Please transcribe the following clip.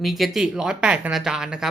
มีเกจิ108คณาจารย์นะครับ